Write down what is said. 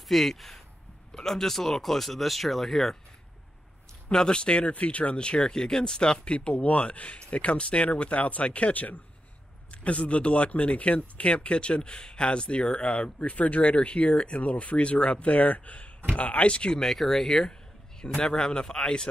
Feet, but I'm just a little close to this trailer here. Another standard feature on the Cherokee, again, stuff people want. It comes standard with the outside kitchen. This is the Deluxe Mini Camp Kitchen. Has the refrigerator here and little freezer up there. Ice cube maker right here. You can never have enough ice.